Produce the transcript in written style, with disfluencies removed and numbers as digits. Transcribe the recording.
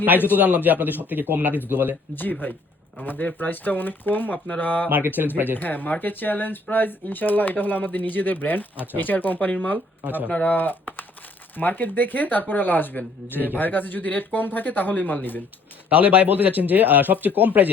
Price তো জানলাম যে আপনাদের সব থেকে কম নাদিস গ্লোবালে। জি ভাই, আমাদের প্রাইসটা অনেক কম, আপনারা মার্কেট চ্যালেঞ্জ প্রাইসে। হ্যাঁ, market challenge price ইনশাল্লাহ। এটা হলো আমাদের নিজেদের ব্র্যান্ড, এইচআর কোম্পানির মাল। আপনারা মার্কেট দেখে তারপরে আসবেন, যে ভাইয়ের কাছে যদি রেট কম থাকে তাহলেই মাল নেবেন। তাহলে ভাই বলতে চাচ্ছেন যে সবচেয়ে কম প্রাইসে।